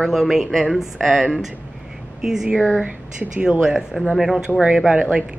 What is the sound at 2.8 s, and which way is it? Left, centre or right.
Speech, right.